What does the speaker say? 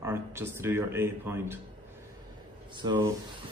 Or just to do your A point. So.